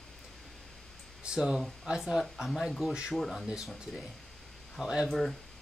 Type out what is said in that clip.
So I thought I might go short on this one today. However,